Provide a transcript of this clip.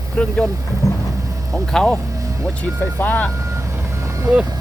เครื่องยนต์ ของเขาหัวฉีดไฟฟ้า